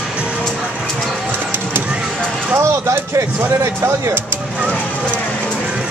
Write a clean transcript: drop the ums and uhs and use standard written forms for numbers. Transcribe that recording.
Oh, dive kicks, what did I tell you?